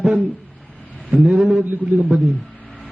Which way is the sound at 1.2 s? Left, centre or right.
Centre.